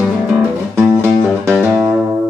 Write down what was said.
(no speech)